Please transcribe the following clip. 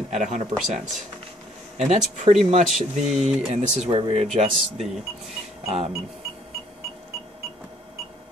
At 100%. And that's pretty much the, and this is where we adjust the